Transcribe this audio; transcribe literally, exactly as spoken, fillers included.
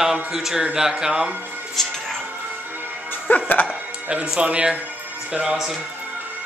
Tom Kuchar dot com. Check it out. Having fun here. It's been awesome.